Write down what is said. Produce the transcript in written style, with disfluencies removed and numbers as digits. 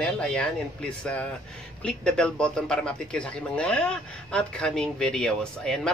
Ayan, and please click the bell button para ma-update kayo sa aking mga upcoming videos. Ayan,